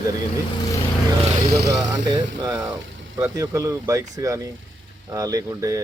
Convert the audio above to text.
జరిగింది. ఇదొక అంటే ప్రతి ఒక్కరు బైక్స్ కానీ లేకుంటే.